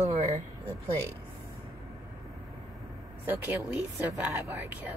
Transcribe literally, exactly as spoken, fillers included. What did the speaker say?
Over the place. So can we survive R. Kelly?